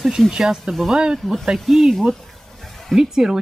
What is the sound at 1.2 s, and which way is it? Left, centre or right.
Speech, centre.